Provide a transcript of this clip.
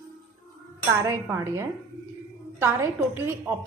Tarai ಪಾಡಿಯೆ. ತಾರೈ totally.